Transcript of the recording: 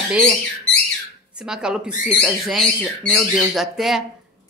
Esse uma calopsita, gente, meu Deus, dá até.